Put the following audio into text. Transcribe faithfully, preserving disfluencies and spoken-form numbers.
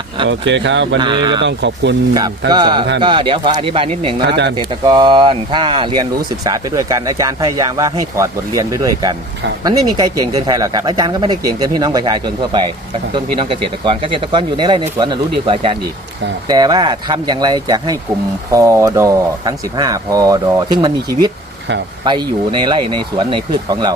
โอเคครับ วันนี้ก็ต้องขอบคุณ ครับ ทั้งสองท่าน ก็เดี๋ยวขออธิบายนิดหนึ่งเนาะ อาจารย์ เกษตรกรถ้าเรียนรู้ศึกษาไปด้วยกันอาจารย์พยายามว่าให้ถอดบทเรียนไปด้วยกัน ครับ มันไม่มีใครเก่งเกินใครหรอกครับอาจารย์ก็ไม่ได้เก่งเกินพี่น้องประชาชนทั่วไปต้นพี่น้องเกษตรกรเกษตรกรอยู่ในไร่ในสวนน่ะรู้ดีกว่าอาจารย์อีก ครับ แต่ว่าทำอย่างไรจะให้กลุ่มพอดอทั้ง สิบห้า พอดอซึ่งมันมีชีวิต ครับ ไปอยู่ในไร่ในสวนในพืชของเรา